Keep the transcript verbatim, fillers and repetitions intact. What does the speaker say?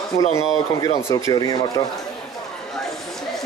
Hvor lang har konkurranseoppkjøringen vært, da?